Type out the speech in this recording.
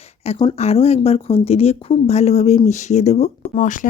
এখন আরও একবার খুন্তি দিয়ে খুব ভালোভাবে মিশিয়ে দেব। মশলা।